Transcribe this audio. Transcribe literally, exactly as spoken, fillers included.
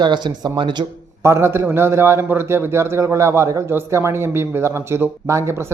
Augustine സമ്മാനിച്ചു. പഠനത്തിൽ ഉന്നത നിലവാരം പുലർത്തിയ വിദ്യാർത്ഥികൾക്കുള്ള അവാർഡുകൾ ജോസ് കെ മാണി എം പിയും വിതരണം ചെയ്തു. Bank president.